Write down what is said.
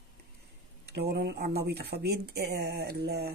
اللي هو لون القرنبيطه، فبيد.